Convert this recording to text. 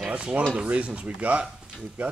That's one of the reasons we've got.